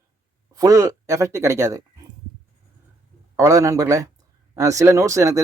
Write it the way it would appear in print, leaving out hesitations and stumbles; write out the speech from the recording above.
Full effect கிடைக்காது. அவ்வளோதான் நண்பர்களே. சில நோட்ஸ் எனக்கு.